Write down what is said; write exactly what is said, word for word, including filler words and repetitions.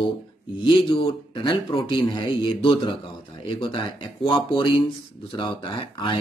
ये जो tunnel protein है ये दो तरह का होता है, एक होता है एक्वापोरिन्स, दूसरा होता है।